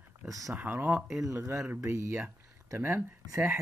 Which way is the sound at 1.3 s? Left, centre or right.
Right.